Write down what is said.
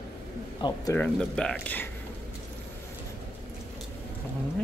Out there in the back. All right.